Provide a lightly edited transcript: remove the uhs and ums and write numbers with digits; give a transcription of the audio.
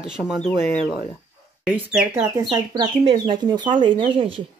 Chamando ela, olha. Eu espero que ela tenha saído por aqui mesmo, né? Que nem eu falei, né, gente?